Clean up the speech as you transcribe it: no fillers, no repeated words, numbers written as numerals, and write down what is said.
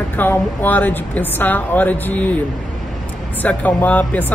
Calmo, hora de pensar, hora de se acalmar, pensar.